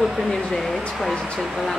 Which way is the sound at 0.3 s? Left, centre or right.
Centre.